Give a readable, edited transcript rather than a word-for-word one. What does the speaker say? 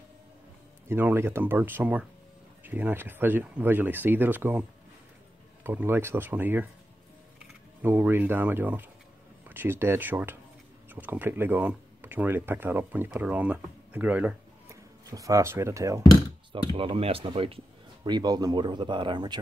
You normally get them burnt somewhere, so you can actually visually see that it's gone. But like this one here, no real damage on it, but she's dead short, so it's completely gone. But you can really pick that up when you put it on the growler. It's a fast way to tell. Stops a lot of messing about rebuilding the motor with a bad armature.